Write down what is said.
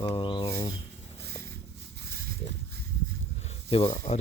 हे बघा, अरे.